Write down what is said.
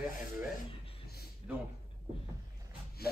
Donc, la